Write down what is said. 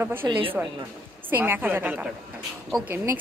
পাশে less work, same 1000 টাকা। ওকে, next.